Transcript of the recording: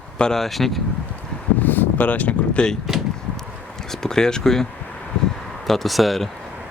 Парашник. Парашник крутий. З покришкою. Тато сери.